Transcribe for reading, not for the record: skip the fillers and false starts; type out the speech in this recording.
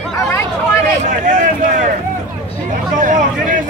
All right, 20. Get in there. Get in there.